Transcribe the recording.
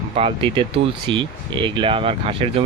বালতিতে তুলছি, এগুলা আমার ঘাসের জমি।